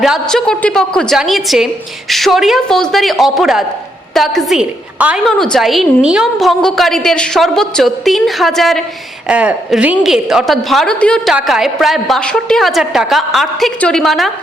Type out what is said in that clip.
রাজ্য কর্তৃপক্ষ জানিয়েছে, শরিয়া ফৌজদারি অপরাধ তাকজির আইন অনুযায়ী নিয়ম ভঙ্গকারীদের সর্বোচ্চ 3000 রিঙ্গিত অর্থাৎ ভারতীয় টাকায় প্রায় 62,000 টাকা আর্থিক জরিমানা।